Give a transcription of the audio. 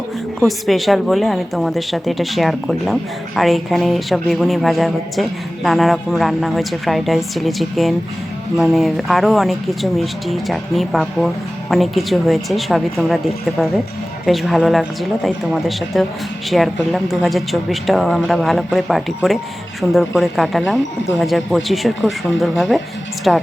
খুব স্পেশাল বলে আমি তোমাদের সাথে এটা শেয়ার করলাম। আর এখানে সব বেগুনি ভাজা হচ্ছে, নানা রকম রান্না হয়েছে, fried rice, chilli chicken, মানে আরও অনেক কিছু, মিষ্টি, চাটনি, পাঁপড়, অনেক কিছু হয়েছে, সবই তোমরা দেখতে পাবে। বেশ ভালো লাগছিলো, তাই তোমাদের সাথেও শেয়ার করলাম। 2024টাও আমরা ভালো করে পার্টি করে সুন্দর করে কাটালাম। 2025ও খুব সুন্দরভাবে স্টার্ট।